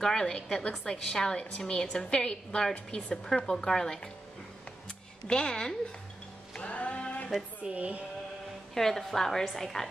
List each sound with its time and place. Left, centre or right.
0.0 s a woman's voice: centre
3.3 s a woman's voice: centre
5.3 s a woman's voice: left
6.5 s music: left
7.6 s speech: right
8.7 s a woman's voice: centre